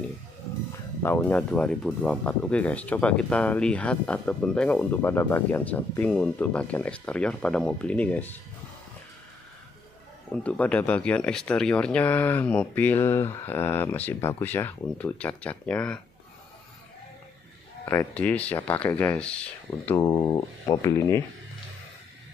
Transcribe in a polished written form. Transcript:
Tahunnya 2024. Oke guys, coba kita lihat ataupun tengok untuk pada bagian samping, untuk bagian eksterior pada mobil ini guys. Untuk pada bagian eksteriornya mobil masih bagus ya, untuk cat-catnya ready siap pakai guys untuk mobil ini.